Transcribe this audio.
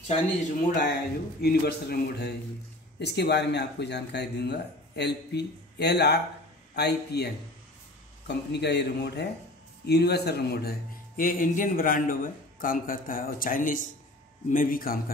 Chinese remote आया है जो यूनिवर्सल रिमोट है ये, इसके बारे में आपको जानकारी दूंगा। LRIPL company का ये रिमोट है, यूनिवर्सल रिमोट है। ये इंडियन ब्रांडों में काम करता है और चाइनीज़ में भी काम करता है।